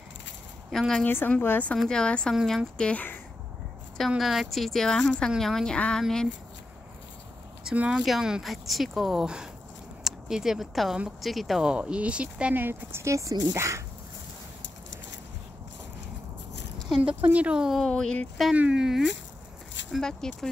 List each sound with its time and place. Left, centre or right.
0.7 s speech: centre
1.0 s speech: left
1.8 s speech: centre
2.9 s speech: centre
4.2 s speech: centre
7.7 s speech: centre
8.0 s speech: centre
11.7 s speech: centre; by 13.8 s right
16.9 s speech: centre
17.7 s speech: centre
18.5 s speech: centre
19.9 s speech: centre